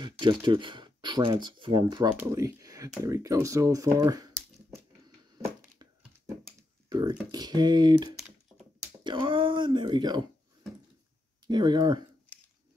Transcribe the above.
Just to transform properly. There we go so far. Barricade. Come on, there we go. There we are.